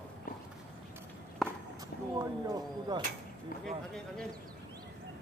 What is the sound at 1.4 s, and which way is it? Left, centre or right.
Walk, centre.